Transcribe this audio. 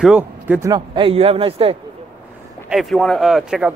Cool. Good to know. Hey, you have a nice day. Hey, if you want to check out